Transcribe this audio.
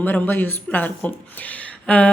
ரொம்ப யூஸ்ஃபுல்லாக இருக்கும்.